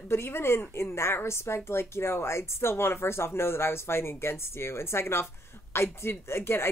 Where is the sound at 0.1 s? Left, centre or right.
Left.